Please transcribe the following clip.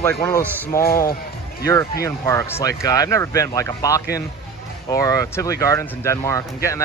Like one of those small European parks, like I've never been, like a Bakken or Tivoli Gardens in Denmark. I'm getting